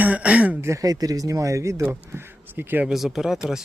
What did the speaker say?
Для хейтерів знімаю відео, скільки я без оператора.